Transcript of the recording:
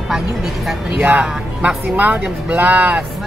Pagi udah kita terima. Ya, maksimal jam 11.